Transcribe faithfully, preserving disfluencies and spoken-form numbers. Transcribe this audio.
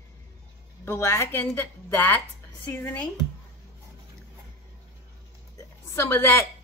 Blackened that seasoning. Some of that.